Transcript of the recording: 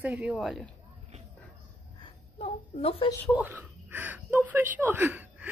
Serviu, olha. Não, não fechou. Não fechou.